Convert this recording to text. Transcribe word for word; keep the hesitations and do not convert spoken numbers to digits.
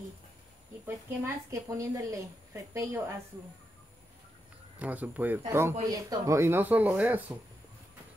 Y pues qué más que poniéndole repello a su a su polletón. A su polletón. No, y no solo eso.